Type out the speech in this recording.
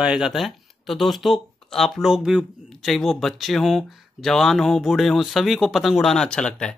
जाता है। तो दोस्तों आप लोग भी, चाहे वो बच्चे हों, जवान हों, बूढ़े हों, सभी को पतंग उड़ाना अच्छा लगता है।